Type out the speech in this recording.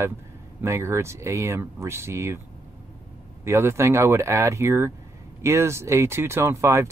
megahertz AM receive. The other thing I would add here is a two-tone 5.